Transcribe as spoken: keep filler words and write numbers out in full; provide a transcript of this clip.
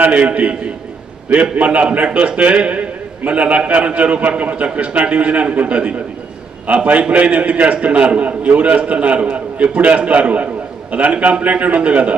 ఏంటి? రేపు మళ్ళా ఫ్లడ్ వస్తే మళ్ళీ లక్కారం చెరువు పక్క కృష్ణా డివిజన్ అనుకుంటది. ఆ పైప్ లైన్ ఎందుకు వేస్తున్నారు? ఎవరు వేస్తున్నారు? ఎప్పుడు వేస్తారు? అది అన్కంప్లీటెడ్ ఉంది కదా.